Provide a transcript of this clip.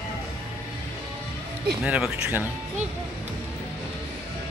Merhaba küçük hanım.